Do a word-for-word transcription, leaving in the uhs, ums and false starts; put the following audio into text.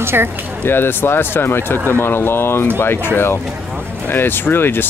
Yeah, this last time I took them on a long bike trail, and it's really just